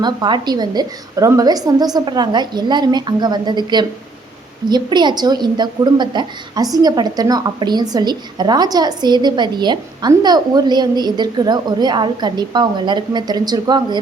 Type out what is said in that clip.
பாட்டி வந்து ரொம்பவே சந்தோஷப்படுறாங்க எல்லாருமே அங்கே வந்ததுக்கு. எப்படியாச்சும் இந்த குடும்பத்தை அசிங்கப்படுத்தணும் அப்படின்னு சொல்லி ராஜா சேதுபதியை அந்த ஊர்லேயே வந்து எதிர்க்கிற ஒரே ஆள் கண்டிப்பாக அவங்க எல்லாருக்குமே தெரிஞ்சிருக்கும். அங்கே.